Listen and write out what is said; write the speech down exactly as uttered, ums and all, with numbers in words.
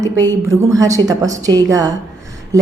పై భృగు మహర్షి తపస్సు చేయగా.